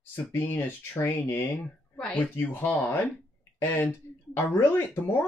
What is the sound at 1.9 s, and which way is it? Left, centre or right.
Speech, centre.